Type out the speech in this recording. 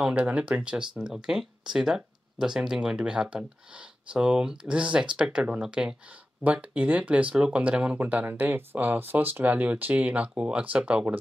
ఉండేదాన్ని ప్రింట్ చేస్తుంది. Okay, see that the same thing going to be happen. So this is expected one. Okay, but ఇదే ప్లేస్లో కొందరు ఏమనుకుంటారంటే first value వచ్చి నాకు అక్సెప్ట్ అవ్వకూడదు.